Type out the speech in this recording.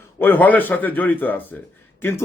ওই হলের সাথে জড়িত আছে। কিন্তু